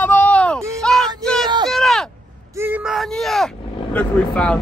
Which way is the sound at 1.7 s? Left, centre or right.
Centre.